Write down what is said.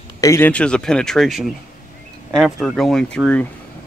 8 inches of penetration after going through.